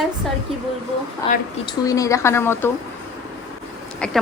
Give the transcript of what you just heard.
আর কি বলবো, আর কিছুই নেই দেখানোর মতো। একটা।